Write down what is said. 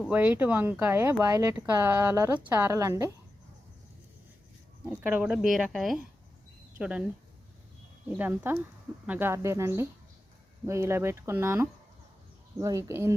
White వంకాయ, violet colour చారలండి. ఇక్కడ కూడా బీరకాయ చూడండి. ఇదంతా నా గార్డెన్ అండి. ఇలా పెట్టుకున్నాను.